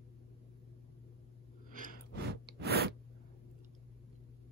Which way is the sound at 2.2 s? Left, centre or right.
Right.